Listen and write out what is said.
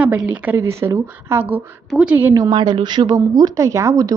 ಬೆಳ್ಳಿ ಖರೀದಿಸಲು ಹಾಗೂ ಪೂಜೆಯನ್ನು ಮಾಡಲು ಶುಭ ಮುಹೂರ್ತ ಯಾವುದು?